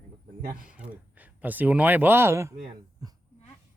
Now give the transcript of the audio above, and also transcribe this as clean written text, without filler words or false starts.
มันยาก ปลาซิวน้อยบ่ แม่น นะ